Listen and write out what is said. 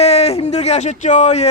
힘들게 하셨죠? 예.